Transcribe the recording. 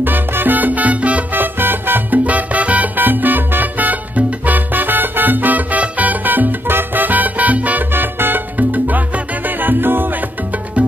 Bájate de las nubes.